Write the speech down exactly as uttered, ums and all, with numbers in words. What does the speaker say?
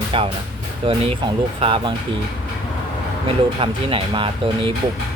เก่านะ ตัวนี้ของลูกค้าบางที ไม่รู้ทำที่ไหนมาตัวนี้บุบ